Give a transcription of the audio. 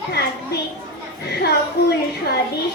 থাকবে সকল স্বদেশ।